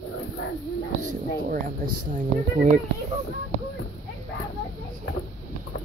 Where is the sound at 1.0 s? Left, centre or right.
Right.